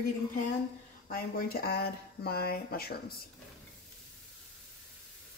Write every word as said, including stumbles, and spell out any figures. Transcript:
Heating pan, I am going to add my mushrooms.